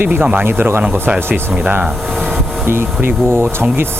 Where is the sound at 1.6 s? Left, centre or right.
Right.